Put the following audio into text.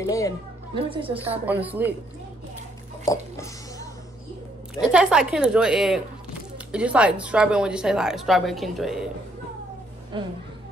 Man, let me taste your strawberry. On the slick. It tastes like Kinder Joy egg. It's just like the strawberry one just tastes like strawberry Kinder Joy egg.